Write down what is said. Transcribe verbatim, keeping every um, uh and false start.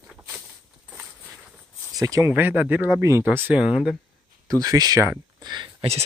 Isso aqui é um verdadeiro labirinto. Ó, você anda, tudo fechado. Aí você